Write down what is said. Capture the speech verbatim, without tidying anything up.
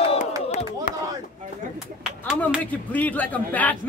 I'ma make you bleed like I'm Batman.